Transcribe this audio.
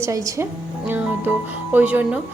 চাইছে, তো ওই জন্য।